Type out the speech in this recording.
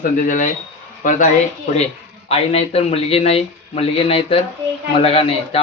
संदेश दिला आहे. परत आहे पुढे, आई नाही तर मुलगी नाही, मुलगी नाही तर मुलगा नाही. त्या.